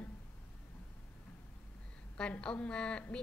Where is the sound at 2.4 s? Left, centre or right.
Left.